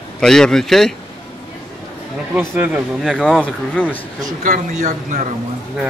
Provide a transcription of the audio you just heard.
Таежный чай? Ну просто это, у меня голова закружилась. Шикарный ягодный аромат. Да.